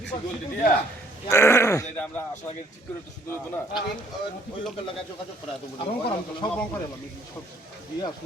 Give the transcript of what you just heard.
এটা আমরা আসার আগে ঠিক করে তো সুন্দর হতো না। ওই লোকের লগে যোগাযোগ করা। রং করা, সব রং করে সব দিয়ে।